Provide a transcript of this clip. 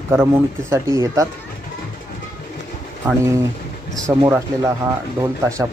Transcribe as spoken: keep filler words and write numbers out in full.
करमणुकीसाठी येतात. आणि समोर असलेला हा ढोल ताशा.